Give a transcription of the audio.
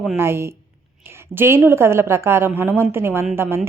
ఉన్నాయి. జైనుల కథల ప్రకారం హనుమంతుని 100 మంది.